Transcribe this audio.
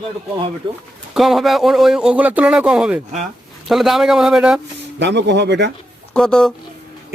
একটু কম হবে একটু। কম হবে, ওগুলোর তুলনায় কম হবে। হ্যাঁ। তাহলে দামে কেমন হবে এটা? দামও কম হবে এটা। কত?